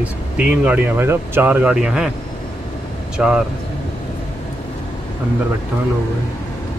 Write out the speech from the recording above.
तीन गाड़ियाँ भाई साहब, चार गाड़ियाँ हैं, चार अंदर बैठे हुए लोग भाई।